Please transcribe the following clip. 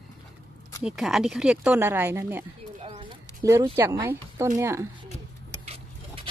นี่ค่ะ อันนี้เขาเรียกต้นอะไรนะเนี่ย เรือรู้จักไหมต้นเนี่ย